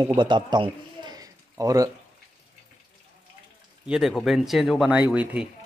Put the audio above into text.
को बताता हूँ। और ये देखो बेंचें जो बनाई हुई थी।